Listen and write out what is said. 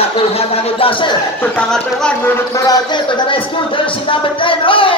Nakuha na ni Blaser. To Pangatungan, ngunit Moralde to the rescue, jersey number 10. Oh!